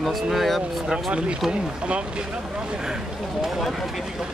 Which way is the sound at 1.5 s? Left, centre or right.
Right.